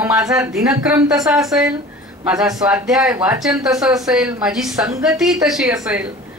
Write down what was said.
माझा दिनक्रम तसा असेल, माझा स्वाध्याय वाचन तसं असेल, माझी संगती तशी असेल.